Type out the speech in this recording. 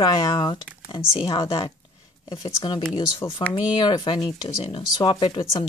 Try out and see how that, if it's going to be useful for me or if I need to, you know, swap it with something.